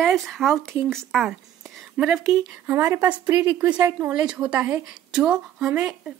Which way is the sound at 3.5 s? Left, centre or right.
Right.